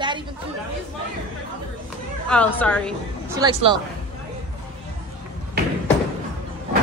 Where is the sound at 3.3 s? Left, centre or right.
Centre.